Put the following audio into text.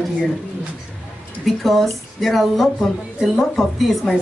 Here because there are a lot of things my